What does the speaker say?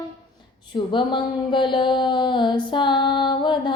शुभमंगल सावधान.